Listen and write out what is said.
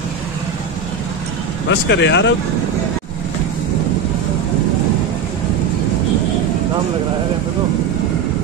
बस करे यार, अब जाम लग रहा है यहाँ पे तो।